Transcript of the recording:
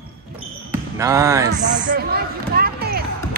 Nice. You got this.